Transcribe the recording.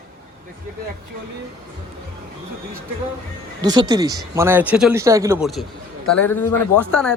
230 মানে 46 টাকা কিলো পড়ছে। তাহলে এটা যদি মানে বস্তা নেয়।